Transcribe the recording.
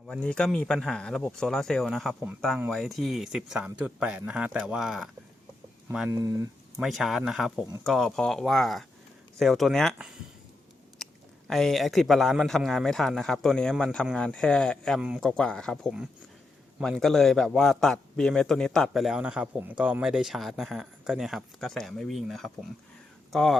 วันนี้ก็มีปัญหาระบบโซลาร์เซลล์นะครับผมตั้งไว้ที่ 13.8 นะฮะ แต่ว่า มัน ไม่ชาร์จนะครับผมก็เพราะว่าเซลล์ตัวเนี้ย ไอ Active Balance มันทำงานไม่ทันนะครับ ตัวนี้มันทำงานแค่แอมป์กว่าๆครับผม มันก็เลยแบบว่าตัด BMS ตัวนี้ตัดไปแล้วนะครับผมก็ไม่ได้ชาร์จนะฮะ ก็เนี่ยครับกระแสไม่วิ่งนะครับผม ก็